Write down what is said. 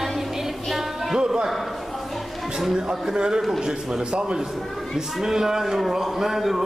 Elif Lam. Dur bak. Şimdi hakkını vererek okuyacaksın öyle. Salmayacaksın. Bismillahirrahmanirrahim.